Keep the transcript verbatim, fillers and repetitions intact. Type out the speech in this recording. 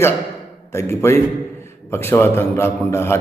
తగ్గిపోయి పక్షవాతం రాకుండా.